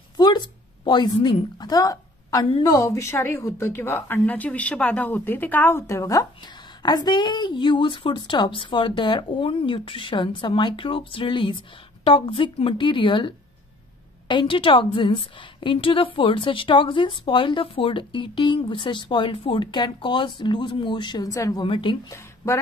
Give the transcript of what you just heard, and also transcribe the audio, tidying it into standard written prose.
Food poisoning. आता अन्न विषारी होतं किंवा अन्नाची विषबाधा होते, ते का होतंय बघा. As they use foodstuffs for their own nutrition, some microbes release toxic material, enterotoxins, into the food. Such toxins spoil the food. Eating such spoiled food can cause loose motions and vomiting.